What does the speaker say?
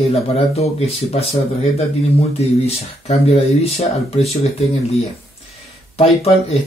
El aparato que se pasa la tarjeta tiene multidivisas, cambia la divisa al precio que esté en el día. PayPal es